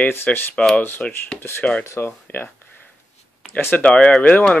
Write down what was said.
Negates their spells, which discard, so yeah. Essedarii, I really want to